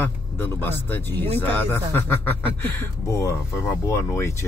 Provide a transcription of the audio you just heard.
Dando bastante risada. Boa, foi uma boa noite.